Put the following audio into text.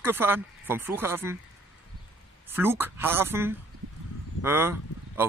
Gefahren vom Flughafen auf.